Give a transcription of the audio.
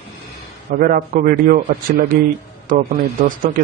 अगर आपको वीडियो अच्छी लगी तो अपने दोस्तों के।